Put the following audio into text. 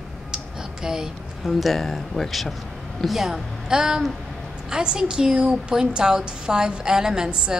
Okay. From the workshop. Yeah. I think you point out five elements.